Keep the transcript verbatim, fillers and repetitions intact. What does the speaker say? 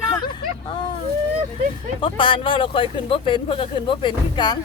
เพราะปานว่าเราคอยขึ้นบ่เป็นเพิ่นก็ขึ้นบ่เป็นคือกัน